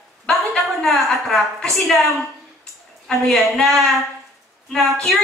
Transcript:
Bakit ako na-attract? Kasi na, ano yan, na curious.